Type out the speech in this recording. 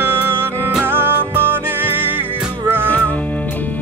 My money around.